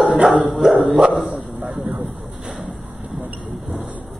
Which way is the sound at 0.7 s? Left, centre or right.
Centre.